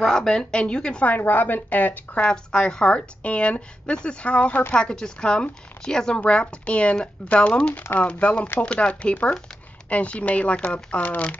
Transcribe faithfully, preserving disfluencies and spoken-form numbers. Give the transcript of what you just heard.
Robin, and you can find Robin at Crafts I Heart, and this is how her packages come. She has them wrapped in vellum, uh, vellum polka dot paper, and she made like a, a